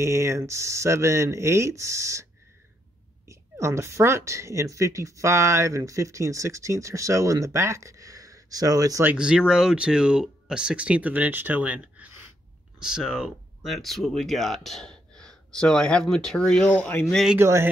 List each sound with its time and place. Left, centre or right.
0.0 s a woman's voice: right
3.3 s a woman's voice: right
9.1 s speech: centre
13.7 s speech: centre
17.4 s a woman's voice: right